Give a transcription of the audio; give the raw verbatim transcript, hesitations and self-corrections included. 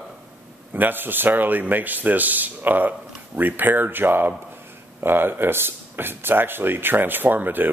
Necessarily makes this uh, repair job, uh, it's, it's actually transformative.